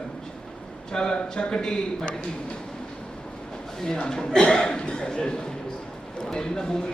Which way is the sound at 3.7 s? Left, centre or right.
Centre.